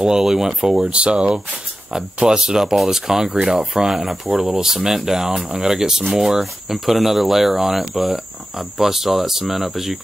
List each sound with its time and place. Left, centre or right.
0.0 s speech: centre